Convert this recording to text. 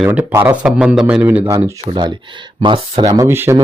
అంటే పర సంబంధమైనవి నిదానించి చూడాలి. మా శ్రమ విషయమే.